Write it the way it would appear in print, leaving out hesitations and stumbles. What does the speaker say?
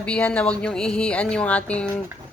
Sabihan na huwag niyong ihian yung ating.